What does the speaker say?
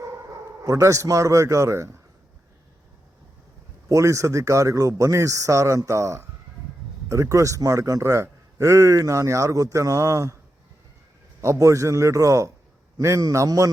Protest ಮಾಡ್ಬೇಕಾದ್ರೆ police ಅಧಿಕಾರಿಗಳು ಬನ್ನಿ ಸಾರ್ ಅಂತ ರಿಕ್ವೆಸ್ಟ್ ಮಾಡ್ಕೊಂಡ್ರೆ, ಏಯ್, ನಾನು ಯಾರು ಗೊತ್ತೇನೋ, ಅಪೋಸಿಷನ್ ಲೀಡ್ರು, ನಿನ್ನ ಅಮ್ಮನ.